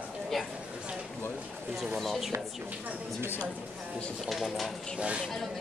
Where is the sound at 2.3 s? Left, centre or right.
Right.